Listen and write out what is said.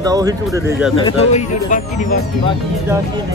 वही झूटे ले जा सकता है। वही झूठ, बाकी नहीं, बाकी। बाकी।